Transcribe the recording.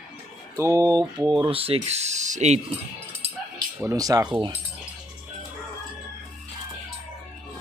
2, 4, 6, 8. Walong sako.